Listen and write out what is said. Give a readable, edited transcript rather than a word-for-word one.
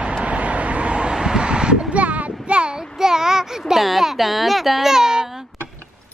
Da, da, da, da, da, da.